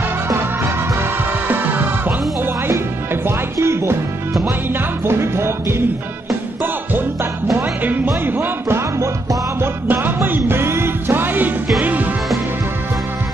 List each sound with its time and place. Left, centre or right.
1.5 s music: right
3.3 s music: right
5.0 s music: right